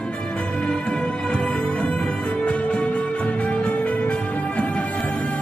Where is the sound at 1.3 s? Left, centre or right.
Left.